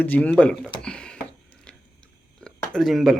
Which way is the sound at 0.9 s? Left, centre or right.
Centre.